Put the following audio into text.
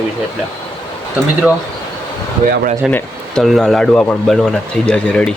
છે એટલે. તો મિત્રો, હવે આપણા છે ને તલના લાડવા પણ બનવાના થઈ ગયા છે રેડી.